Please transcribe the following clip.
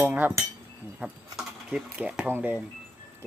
งนะครับนี่ครับ คลิปแกะทองแดง